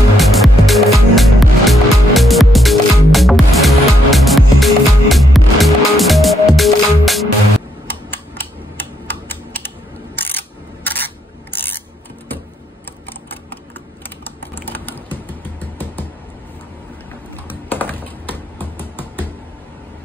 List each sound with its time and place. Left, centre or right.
0.2 s music: centre
7.8 s typing: centre
10.1 s ratchet: centre
14.0 s typing: centre
17.5 s typing: centre